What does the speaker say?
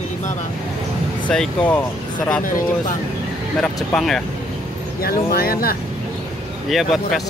Bang. Seiko 100 merek Jepang ya? Ya lumayan lah. Iya, buat